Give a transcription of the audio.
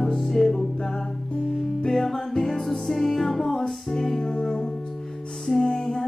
Você voltar. Permaneço sem amor, sem luz, sem.